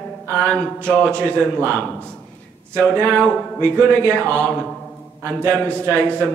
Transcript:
and torches and lamps. So now we're going to get on and demonstrate some